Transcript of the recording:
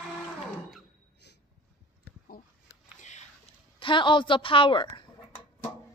Turn off the power.